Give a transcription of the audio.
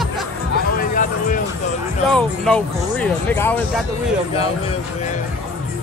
I always got the wheels though, you know. No, for real. Nigga, I always got the wheels, bro. Wheels, man.